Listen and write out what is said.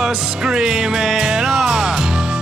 Screaming, ah.